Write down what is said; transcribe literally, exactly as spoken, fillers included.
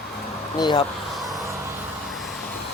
นี่ครับ